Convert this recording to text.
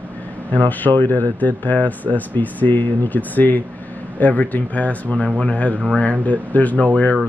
And I'll show you that it did pass SBC, and you can see everything passed when I went ahead and ran it. There's no errors.